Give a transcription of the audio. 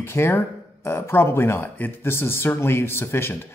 Care? Probably not. This is certainly sufficient.